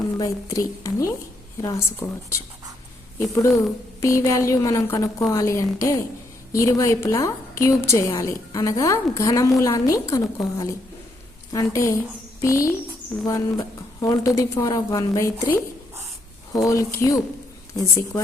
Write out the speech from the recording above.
1 by 3 అని రాసుకోవచ్చు. ఇప్పుడు పి వాల్యూ మనం కనుక్కోవాలి అంటే ఇరువైపులా క్యూబ్ చేయాలి, అనగా ఘనమూలాన్ని కనుక్కోవాలి. అంటే P one whole to the power of 1 by 3 whole cube is equal.